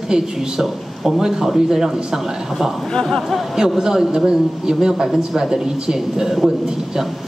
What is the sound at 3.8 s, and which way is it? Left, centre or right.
A woman's voice, right.